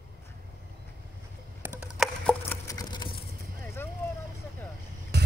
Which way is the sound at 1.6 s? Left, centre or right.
Centre.